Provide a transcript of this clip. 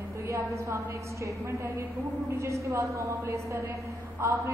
तो ये आपके सामने एक स्टेटमेंट है, ये to to digits के बाद कॉमा प्लेस कर रहे हैं। आपने।